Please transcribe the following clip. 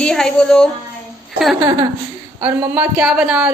हाय बोलो। और मम्मा क्या बना